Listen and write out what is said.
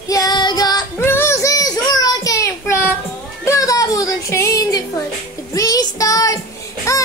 Yeah, I got bruises where I came from, but I wouldn't change if I could restart.